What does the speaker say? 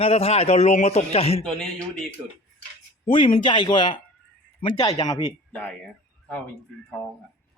น่าจะถ่ายตอนลงมาตกใจ ตัวนี้อายุดีสุด อุ้ยมันใหญ่กว่าอะมันใหญ่จังอะพี่ ใหญ่นะเข้าอินทรีทองอ่ะ